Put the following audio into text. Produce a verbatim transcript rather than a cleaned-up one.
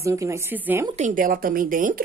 Que nós fizemos, tem dela também dentro.